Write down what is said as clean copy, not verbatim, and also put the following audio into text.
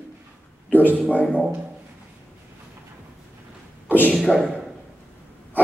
良質米のコシヒカリ。